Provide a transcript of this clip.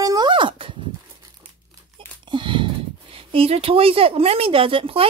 And look. These are toys that Remy doesn't play.